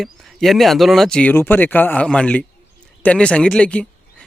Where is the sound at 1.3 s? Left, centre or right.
Left.